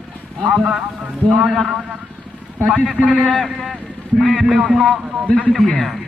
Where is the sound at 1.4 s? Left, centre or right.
Centre.